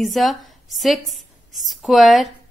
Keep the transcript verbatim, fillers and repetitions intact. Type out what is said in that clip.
Six square.